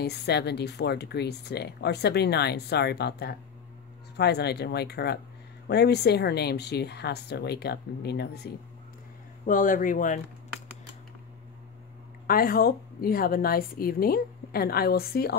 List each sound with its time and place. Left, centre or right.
0.0 s speech: left
9.5 s a woman's voice: left
12.3 s a woman's voice: left